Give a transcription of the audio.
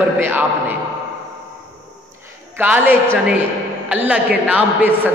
पे आपने काले चने अल्लाह के नाम पे।